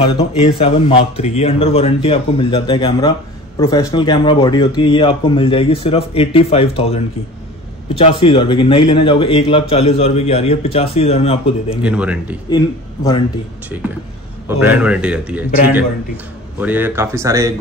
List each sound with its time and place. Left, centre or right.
0.0 s speech: left
8.0 s speech: centre
11.7 s a man's voice: centre
12.4 s a man's voice: centre
14.6 s a man's voice: centre